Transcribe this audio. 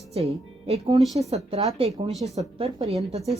चे 1917 ते 1970 पर्यंतचे.